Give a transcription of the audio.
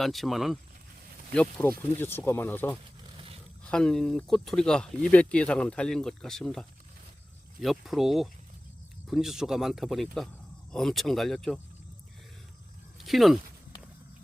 않지만은 옆으로 분지수가 많아서 한 꼬투리가 200개 이상은 달린 것 같습니다. 옆으로 분지수가 많다 보니까 엄청 달렸죠. 키는